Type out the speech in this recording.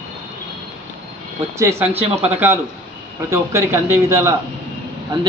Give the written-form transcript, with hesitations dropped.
వచ్చే సంక్షేమ పథకాలు ప్రతి ఒక్కరికి అందే.